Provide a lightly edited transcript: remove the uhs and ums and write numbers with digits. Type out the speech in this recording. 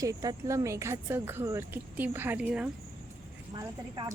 शेतातलं मेघाचं घर किती भारी ना. मला तरी का.